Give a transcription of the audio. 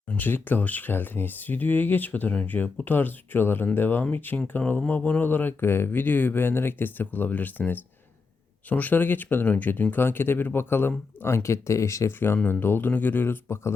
Öncelikle hoş geldiniz. Videoya geçmeden önce bu tarz videoların devamı için kanalıma abone olarak ve videoyu beğenerek destek olabilirsiniz. Sonuçlara geçmeden önce dünkü ankete bir bakalım. Ankette Eşref Rüya'nın önde olduğunu görüyoruz. Bakalım.